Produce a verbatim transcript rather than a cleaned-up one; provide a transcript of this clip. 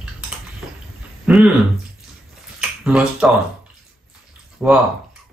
음, 맛있다. 와.